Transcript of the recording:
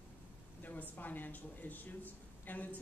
There was financial issues, and the